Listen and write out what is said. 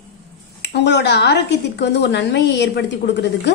உங்களோட ஆரோக்கியத்திற்கு வந்து ஒரு நன்மையை ஏற்படுத்தி கொடுக்கறதுக்கு.